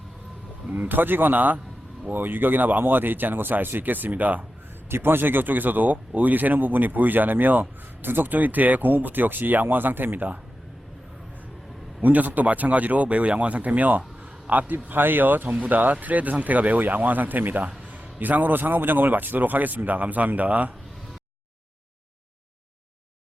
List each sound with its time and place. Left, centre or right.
0.7 s speech: right
4.9 s speech: right
12.0 s a man's voice: right
14.8 s speech: right
17.6 s a sound: right
18.2 s speech: right